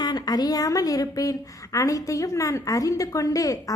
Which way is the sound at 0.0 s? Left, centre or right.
Left.